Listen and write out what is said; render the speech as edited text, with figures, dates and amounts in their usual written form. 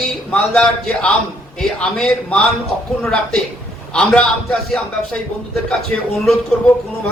মালদার যে আম, এই আমের মান অক্ষুণ্ণ রাখতে আমরা আম চাষি, আম ব্যবসায়ী বন্ধুদের কাছে অনুরোধ করব, কোনোভাবে।